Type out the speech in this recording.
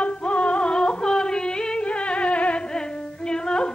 αποχωριέται και να